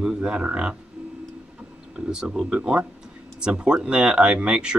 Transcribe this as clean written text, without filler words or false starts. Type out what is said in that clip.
Move that around. Let's move this up a little bit more. It's important that I make sure